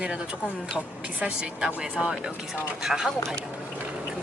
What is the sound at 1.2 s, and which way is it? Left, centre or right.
Speech, centre.